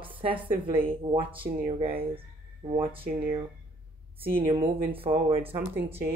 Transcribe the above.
Obsessively watching you guys, watching you, seeing you moving forward. Something changed.